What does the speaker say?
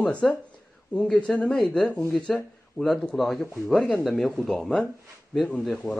Bo'lmasa ungacha nima edi? Ungacha ularni qulog'iga quyib yuborganda men xudoman, men unday qilib.